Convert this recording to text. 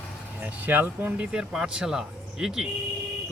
শিয়াল পণ্ডিতের পাঠশালা। এ কি?